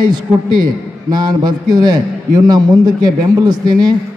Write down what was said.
ಕೊಟ್ಟು ನಾನು ಬದುಕಿದ್ರೆ ಇವ್ರನ್ನ ಮುಂದಕ್ಕೆ ಬೆಂಬಲಿಸ್ತೀನಿ.